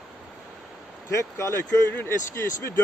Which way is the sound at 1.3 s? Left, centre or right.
Left.